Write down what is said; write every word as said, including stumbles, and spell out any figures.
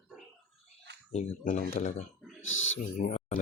Ingat na lang talaga. So,